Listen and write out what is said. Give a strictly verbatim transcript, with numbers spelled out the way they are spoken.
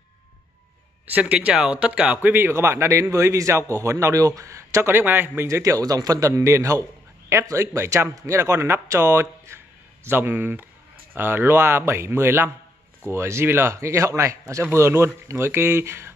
Xin kính chào tất cả quý vị và các bạn đã đến với video của Huấn Audio. Trong clip này mình giới thiệu dòng phân tần liền hậu ét ích bảy trăm, nghĩa là con là nắp cho dòng uh, loa bảy mười lăm của gi bê lờ. Cái, cái hậu này nó sẽ vừa luôn với cái